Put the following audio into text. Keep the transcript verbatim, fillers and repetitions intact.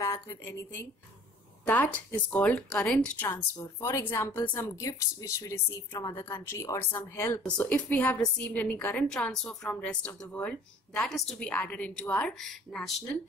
Back with anything, that is called current transfer. For example, some gifts which we receive from other country or some help. So if we have received any current transfer from rest of the world, that is to be added into our national.